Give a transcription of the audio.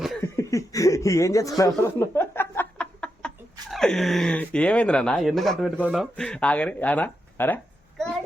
ఏం చేస్తున్నావు? ఏమైంది నాన్న, ఎందుకు అట్టు పెట్టుకున్నావు? ఆగరి ఆనా అరే.